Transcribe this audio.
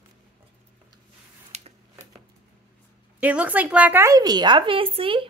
It looks like black ivy, obviously.